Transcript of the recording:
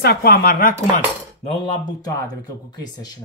Questa qua, mi raccomando, non la buttate perché con questa esce.